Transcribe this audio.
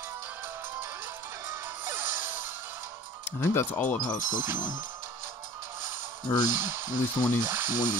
I think that's all of Hau's Pokemon. Or at least the ones